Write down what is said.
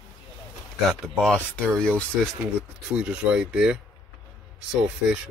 Got the Boss stereo system with the tweeters right there. So official.